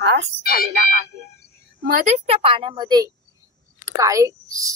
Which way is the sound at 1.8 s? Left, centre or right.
Right.